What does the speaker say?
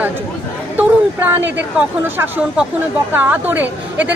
তরুণ প্রাণ, এদের কখনো শাসন, কখনো বকা, আদরে এদের।